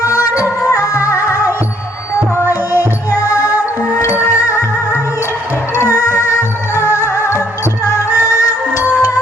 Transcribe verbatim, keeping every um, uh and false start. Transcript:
ได้ หน่อยยาย